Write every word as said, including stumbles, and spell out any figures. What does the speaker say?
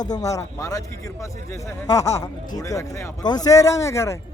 तुम्हारा? महाराज की कृपा से जैसा है। हाँ हाँ ठीक है। घोड़े रख रहे हैं अपन। कौन से एरिया में घर है?